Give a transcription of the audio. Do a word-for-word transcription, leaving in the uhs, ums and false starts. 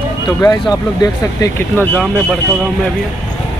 तो गाइस आप लोग देख सकते हैं कितना जाम है बड़कागांव में अभी।